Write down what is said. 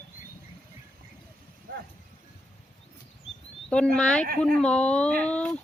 ต้นไม้คุณหมอ